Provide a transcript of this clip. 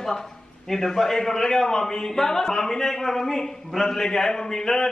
ये डब्बा एक बार क्या मामी ने एक बार मम्मी व्रत लेके आए, मम्मी ने।